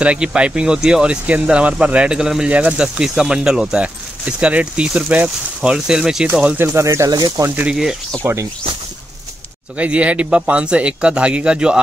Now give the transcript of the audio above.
तरह की पाइपिंग होती है और इसके अंदर हमारे पास रेड कलर मिल जाएगा। 10 पीस का मंडल होता है। इसका रेट 30 रुपये। होलसेल में चाहिए तो होलसेल का रेट अलग है, क्वांटिटी के अकॉर्डिंग। तो गाइस ये है डिब्बा 501 का धागे का, जो।